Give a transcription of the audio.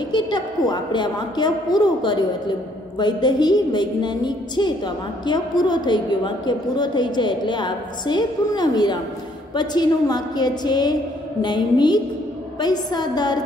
કે ટપકું. આપણે આ વાક્ય પૂરું કર્યું એટલે વૈદેહી વૈજ્ઞાનિક છે, તો આ વાક્ય પૂરો થઈ ગયો. વાક્ય પૂરો થઈ જાય એટલે આવશે પૂર્ણ વિરામ. પછીનું વાક્ય છે, નૈમિક પૈસાદાર.